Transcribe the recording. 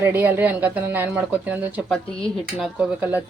Ready ಅಲ್ರಿ ಅನ್ಕತನ. ನಾನು ಏನು ಮಾಡ್ಕೋತೀನಿ ಅಂದ್ರೆ ಚಪಾತಿಗೆ ಹಿಟ್ಟು ನಾದ್ಕೋಬೇಕಲ್ಲ.